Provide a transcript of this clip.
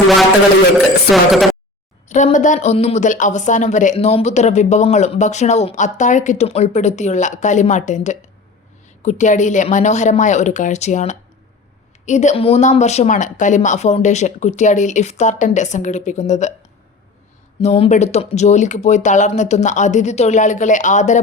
വാർത്തകളിലേക്ക് സ്വാഗതം. റമദാൻ 1 മുതൽ അവസാനം വരെ നോമ്പുതുറ വിഭവങ്ങളും ഭക്ഷണവും അത്താഴക്കിറ്റും ഉൾപ്പെടുത്തിയുള്ള കലിമ ടെന്റ് കുറ്റ്യാടിയിലെ മനോഹരമായ ഒരു കാഴ്ചയാണ്. ഇത് മൂന്നാം വർഷമാണ് കലിമ ഫൗണ്ടേഷൻ കുറ്റ്യാടിയിൽ ഇഫ്താർ ടെന്റ് സംഘടിപ്പിക്കുന്നത്. നോമ്പെടുത്തും ജോലിക്ക് പോയി തളർന്നെത്തുന്ന അതിഥി തൊഴിലാളികളെ ആദര.